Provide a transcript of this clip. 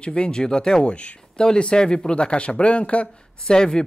Vendido até hoje. Então ele serve para o da caixa branca, serve